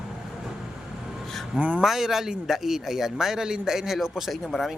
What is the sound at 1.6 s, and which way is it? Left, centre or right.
Speech, right.